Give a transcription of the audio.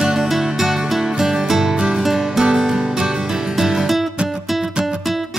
(no speech)